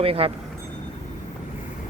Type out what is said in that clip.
ไหมครับ